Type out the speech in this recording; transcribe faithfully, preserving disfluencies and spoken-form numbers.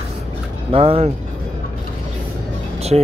nine, ten.